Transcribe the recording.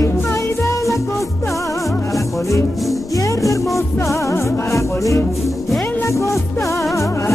Ay, de la costa, Caracolí, tierra hermosa, Caracolí, en la costa.